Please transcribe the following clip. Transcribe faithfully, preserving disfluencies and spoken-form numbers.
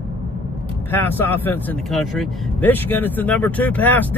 pass offense in the country. Michigan is the number two pass